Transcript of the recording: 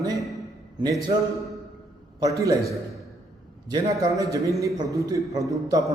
અને natural fertiliser, જેના કારણે જમીનની ફળદ્રુપતા પણ.